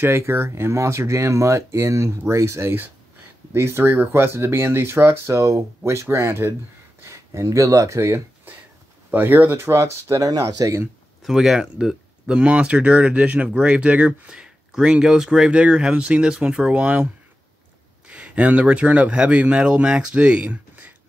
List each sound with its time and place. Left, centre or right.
0.0 s speech: right
11.2 s speech: centre; by 20.9 s right